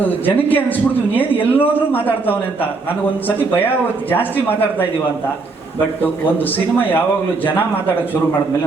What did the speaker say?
ಜನಕ್ಕೆ ಅನ್ಸ್ಬಿಡ್ತೀವಿ, ಏನು ಎಲ್ಲೋದ್ರೂ ಮಾತಾಡ್ತಾವನೆ ಅಂತ. ನನಗೊಂದು ಸತಿ ಭಯ, ಜಾಸ್ತಿ ಮಾತಾಡ್ತಾ ಇದೀವ ಅಂತ. ಬಟ್ ಒಂದು ಸಿನಿಮಾ ಯಾವಾಗಲೂ ಜನ ಮಾತಾಡೋಕೆ ಶುರು ಮಾಡಿದ್ಮೇಲೆ.